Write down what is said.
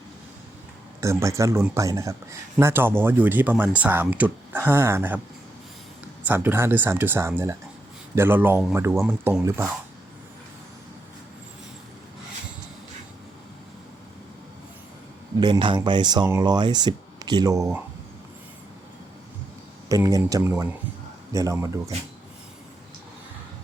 เติมไปก็ลุ้นไปนะครับ หน้าจอบอกว่าอยู่ที่ประมาณ 3.5 นะครับ 3.5 หรือ 3.3 เนี่ยแหละ เดี๋ยวเราลองมาดูว่ามันตรงหรือเปล่า เดินทางไป 210 กิโล เป็นเงินจำนวน เดี๋ยวเรามาดูกัน